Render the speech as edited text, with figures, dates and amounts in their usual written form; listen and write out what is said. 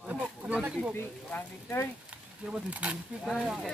Kurang titik.